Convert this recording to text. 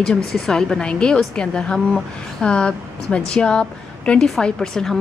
जो हम इसकी सॉइल बनाएंगे उसके अंदर हम समझिए आप 25% हम।